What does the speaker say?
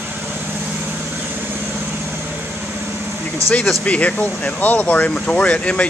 You can see this vehicle and all of our inventory at